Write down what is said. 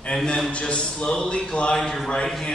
And then just slowly glide your right hand.